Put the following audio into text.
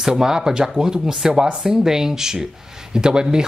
Seu mapa de acordo com o seu ascendente. Então é